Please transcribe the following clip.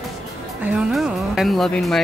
I don't know. I'm loving my